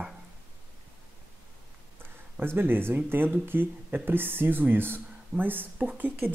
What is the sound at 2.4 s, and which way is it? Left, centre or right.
Speech, right.